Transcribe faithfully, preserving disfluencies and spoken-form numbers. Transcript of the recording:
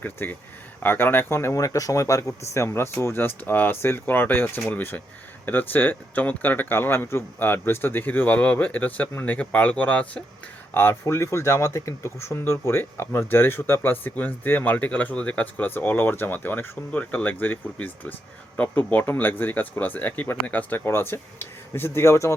থেকে। আর কারণ এখন এমন একটা সময় পার করতেছি আমরা, so just sell করাটাই হচ্ছে মূল বিষয়। এটা হচ্ছে চমৎকার একটা কালার। আমি একটু ড্রেসটা দেখিয়ে দেবো ভালোভাবে। এটা হচ্ছে আপনার নেকে পার্ল করা আছে, আর ফুললি ফুল জামাতে কিন্তু খুব সুন্দর করে আপনার জারি সুতা প্লাস সিকোয়েন্স দিয়ে মাল্টি কালার সুতা দিয়ে কাজ করা আছে অল ওভার জামাতে। অনেক সুন্দর একটা luxury four piece dress, top to bottom luxury কাজ করা আছে, একই প্যাটার্নের কাজটা করা আছে। নিচের দিকে আবার।